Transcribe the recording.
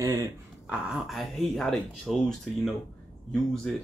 And I hate how they chose to, you know, use it.